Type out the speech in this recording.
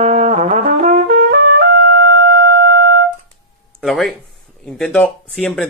¿Lo veis? Intento siempre.